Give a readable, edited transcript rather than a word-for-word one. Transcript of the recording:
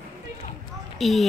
Y